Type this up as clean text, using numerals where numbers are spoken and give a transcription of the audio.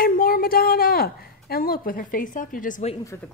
And more Madonna! And look, with her face up, you're just waiting for the